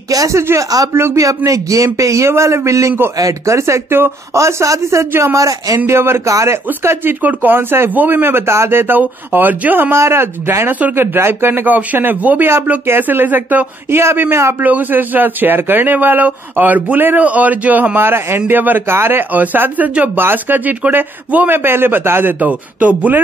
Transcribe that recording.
कैसे जो है आप लोग भी अपने गेम पे ये वाले बिल्डिंग को ऐड कर सकते हो। और साथ ही साथ जो हमारा एंडेवर कार है उसका चीट कोड कौन सा है वो भी मैं बता देता हूँ। और जो हमारा डायनासोर के ड्राइव करने का ऑप्शन है वो भी आप लोग कैसे ले सकते हो ये अभी मैं आप लोगों से साथ शेयर करने वाला हूँ। और बुलेरो और जो हमारा एंडेवर कार है और साथ ही साथ जो बास का चीट कोड है वो मैं पहले बता देता हूँ। तो बुलेरो